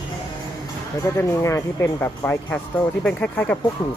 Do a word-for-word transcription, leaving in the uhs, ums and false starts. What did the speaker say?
แล้วก็จะมีงานที่เป็นแบบ White Castle ที่เป็นคล้ายๆกับพวกถุง